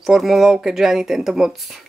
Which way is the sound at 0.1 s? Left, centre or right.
Centre.